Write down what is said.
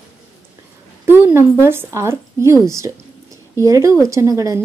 Two numbers are used. ಎರಡು ವಚನಗಳನ್ನು.